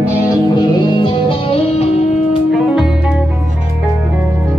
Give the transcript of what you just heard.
(no speech)